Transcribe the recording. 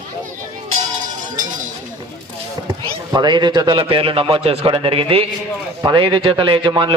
15 జతల పేర్లు నమోదు చేసుకోవడం జరిగింది. 15 జతల యజమానులు.